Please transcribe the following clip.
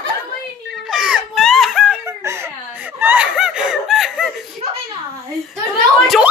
Telling you, I'm watching Iron Man. Join us. Don't.